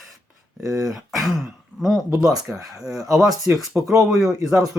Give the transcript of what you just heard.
Ну, будь ласка, а вас всіх з Покровою. І зараз.